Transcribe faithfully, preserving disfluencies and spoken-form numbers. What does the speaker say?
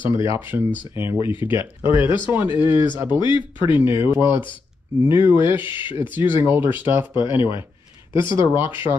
Some of the options and what you could get. Okay, this one is, I believe, pretty new. Well, it's new-ish. It's using older stuff, but anyway, this is the RockShox.